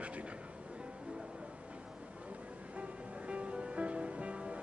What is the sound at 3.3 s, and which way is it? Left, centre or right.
Music, right.